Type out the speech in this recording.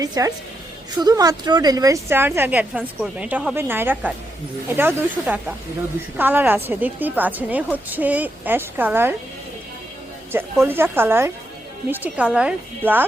Charge, শুধুমাত্র delivery charge আগে advance করবেন। এটা হবে নাইরা কাট, এটাও 200 টাকা। এটাও 200 টাকা। কালার আছে, দেখতেই পাচ্ছেন। এ হচ্ছে অ্যাশ কালার, কলিজা কালার, মিষ্টি কালার, ব্ল্যাক।